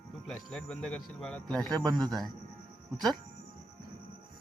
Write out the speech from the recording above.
तू flashlight बंद करशील बाळा. फ्लॅशलाईट बंदच आहे, उचल.